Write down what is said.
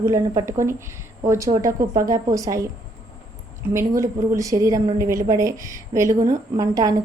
పురుగులను పట్టుకొని ఓ చోట కుప్పగా పోశాయి. మినుగులు పురుగులు శరీరం నుండి వెలువడే వెలుగును మంట.